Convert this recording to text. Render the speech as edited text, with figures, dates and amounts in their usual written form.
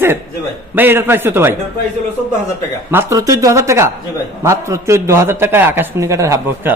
জি ভাই। ভাই, এটার প্রাইস কত ভাই? এটার প্রাইস হলো 14,000 টাকা। মাত্র 14,000 টাকা? জি ভাই। মাত্র 14,000 টাকায় আকাশমণি কাঠের হাফ বক্স।